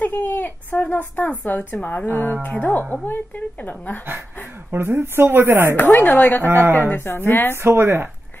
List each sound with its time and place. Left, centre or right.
0.0 s a sound: left
1.4 s a woman's voice: left
4.6 s speech: right
5.8 s a woman's voice: left
7.6 s speech: right